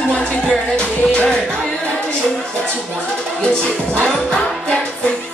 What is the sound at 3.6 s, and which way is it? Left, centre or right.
Music, centre.